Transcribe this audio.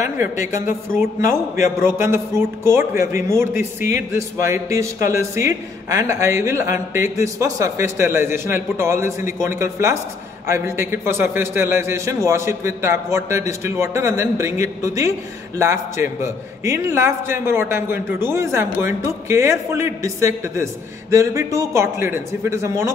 And we have taken the fruit now, we have broken the fruit coat, we have removed the seed, this whitish color seed, and I will take this for surface sterilization. I'll put all this in the conical flasks. I will take it for surface sterilization, wash it with tap water, distilled water, and then bring it to the LAF chamber. In LAF chamber, what I'm going to do is I'm going to carefully dissect this. There will be two cotyledons. If it is a